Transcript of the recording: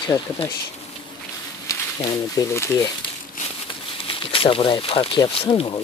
Arkadaş. Yani belediye yıksa burayı park yapsa ne olur?